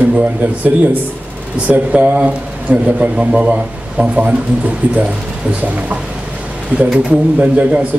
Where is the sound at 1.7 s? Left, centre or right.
Right.